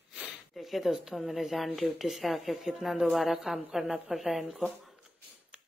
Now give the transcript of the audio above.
देखिए दोस्तों, मेरे जान ड्यूटी से आके कितना दोबारा काम करना पड़ रहा है इनको।